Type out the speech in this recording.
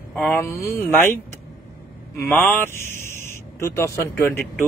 On 9th March 2022.